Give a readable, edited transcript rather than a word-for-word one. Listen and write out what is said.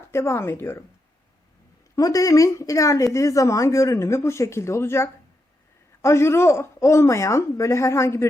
Devam ediyorum. Modelimin ilerlediği zaman görünümü bu şekilde olacak. Ajuru olmayan, böyle herhangi bir